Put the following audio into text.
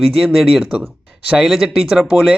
വിജയം നേടിയെടുത്തത്. ശൈലജ ടീച്ചറെ പോലെ.